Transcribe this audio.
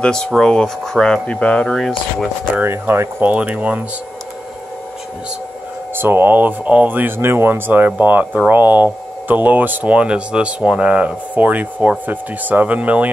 This row of crappy batteries with very high quality ones. Jeez. So all of these new ones that I bought, they're all, the lowest one is this one at 4457 milliamp.